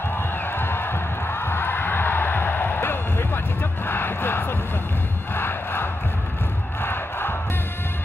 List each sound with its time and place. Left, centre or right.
0.5 s a sound: left
3.8 s music: left
6.8 s crowd: left